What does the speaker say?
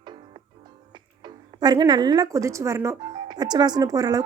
பாருங்கள், நல்லா கொதிச்சு வரணும். பச்சை வாசனை போகிற அளவுக்கு.